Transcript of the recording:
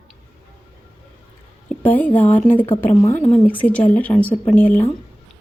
இப்போ இதை ஆறுனதுக்கப்புறமா நம்ம மிக்ஸி ஜாரில் ட்ரான்ஸ்ஃபர் பண்ணிடலாம்.